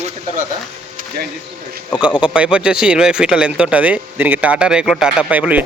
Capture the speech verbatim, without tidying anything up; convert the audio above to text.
ఒక ఒక పైప్ వచ్చేసి ఇరవై ఫీట్ల లెంత్ ఉంటుంది. దీనికి టాటా రేకులు, టాటా పైపులు.